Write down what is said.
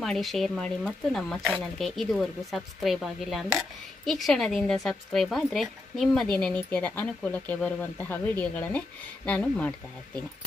ಮಾಡಿ, ಶೇರ್ ಮಾಡಿ ಮತ್ತು ನಮ್ಮ ಚಾನಲ್ಗೆ ಇದುವರೆಗೂ ಸಬ್ಸ್ಕ್ರೈಬ್ ಆಗಿಲ್ಲ ಅಂದರೆ ಈ ಕ್ಷಣದಿಂದ ಸಬ್ಸ್ಕ್ರೈಬ್ ಆದರೆ ನಿಮ್ಮ ದಿನನಿತ್ಯದ ಅನುಕೂಲಕ್ಕೆ ಬರುವಂತಹ ವಿಡಿಯೋಗಳನ್ನೇ ನಾನು ಮಾಡ್ತಾ ಇರ್ತೀನಿ.